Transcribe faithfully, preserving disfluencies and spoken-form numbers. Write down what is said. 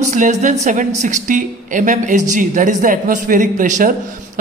Less than seven sixty millimeters H G, that is the atmospheric pressure.